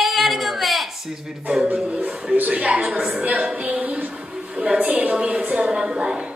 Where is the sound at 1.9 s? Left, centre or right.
Right.